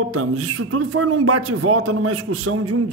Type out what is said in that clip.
Voltamos. Isso tudo foi num bate-volta, numa excursão de um